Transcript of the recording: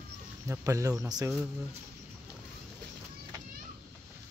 Nyob pawg lug no xwb.